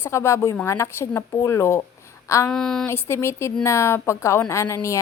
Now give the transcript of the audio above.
Sa kababoy mga anak siya na pulo. Ang estimated na pagkaon ana niya.